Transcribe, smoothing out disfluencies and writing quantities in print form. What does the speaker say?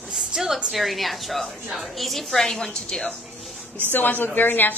It still looks very natural. Easy for anyone to do. You still want to look very natural.